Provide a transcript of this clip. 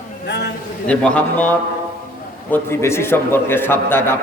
যে মোহাম্মদ, প্রতিবেশী সম্পর্কে সাবধান।